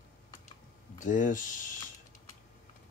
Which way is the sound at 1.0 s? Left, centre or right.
Left.